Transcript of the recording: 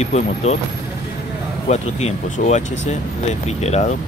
Tipo de motor, 4 tiempos, OHC refrigerado.